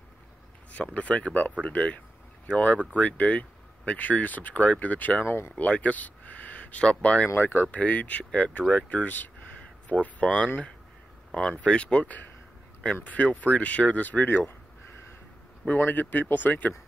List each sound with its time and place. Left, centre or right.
0.7 s speech: left
5.2 s speech: left
5.6 s speech: left
7.2 s speech: left
15.7 s speech: left